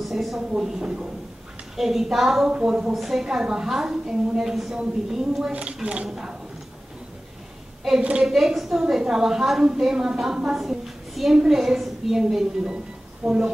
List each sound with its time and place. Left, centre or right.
0.0 s speech: centre
0.5 s a woman's voice: centre
2.5 s a woman's voice: centre
2.9 s a woman's voice: centre
5.5 s a woman's voice: right
6.0 s a woman's voice: centre
8.0 s a woman's voice: right
8.3 s a woman's voice: centre